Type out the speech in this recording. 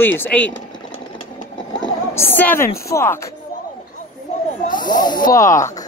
Please, 8. 7, fuck. Fuck.